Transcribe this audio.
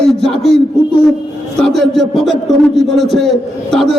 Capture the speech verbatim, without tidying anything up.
এই জাকির কুতুব তাদের যে পকেট কমিটি করেছে তাদের।